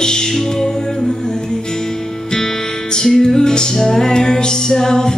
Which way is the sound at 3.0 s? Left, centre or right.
Centre.